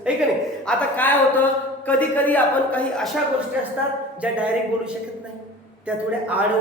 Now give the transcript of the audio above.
आहे का नाही? आता काय होतं, कधी कधी आपण काही अशा गोष्टी असतात ज्या डायरेक्ट बोलू शकत नाही, त्या थोड्या आड.